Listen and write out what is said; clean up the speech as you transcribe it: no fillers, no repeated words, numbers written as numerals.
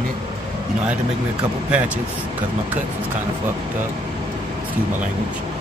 You know, I had to make me a couple patches because my cuts was kind of fucked up. Excuse my language.